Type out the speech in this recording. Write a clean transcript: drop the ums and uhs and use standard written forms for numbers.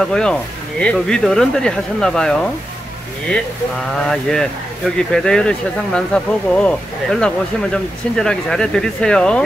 하고요. 예. 그 윗 어른들이 하셨나 봐요. 예. 아, 예. 여기 배대열의 세상만사 보고 네. 연락 오시면 좀 친절하게 잘해 드리세요.